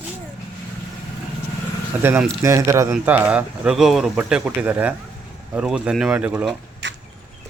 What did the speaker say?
ಮತ್ತು ನಮ್ಮ ಸ್ನೇಹಿತರಾದಂಥ ರಘು ಅವರು ಬಟ್ಟೆ ಕೊಟ್ಟಿದ್ದಾರೆ, ಅವ್ರಿಗೂ ಧನ್ಯವಾದಗಳು.